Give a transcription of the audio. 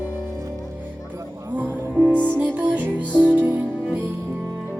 Pour moi, ce n'est pas juste une ville.